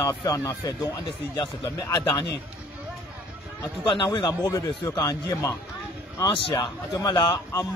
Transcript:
A fait, on a fait, donc on décide de la mais à dernier. En tout cas, n'an ka mɔgɔ bɛ so k'an jɛ ma an siya actuellement là an.